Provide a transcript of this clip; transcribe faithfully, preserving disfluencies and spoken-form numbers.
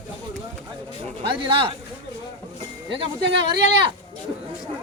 பாத்தீங்களா? எங்க முத்தங்க வரியா இல்லையா?